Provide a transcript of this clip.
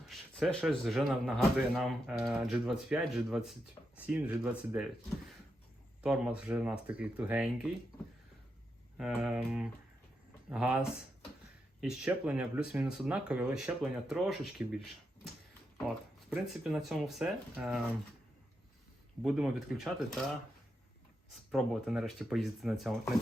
Це щось вже нам нагадує нам G25, G27, G29. Тормоз вже у нас такий тугенький. Газ і зчеплення плюс-мінус однакові, але зчеплення трошечки більше. От. В принципі, на цьому все. Будемо підключати та спробувати нарешті поїздити на.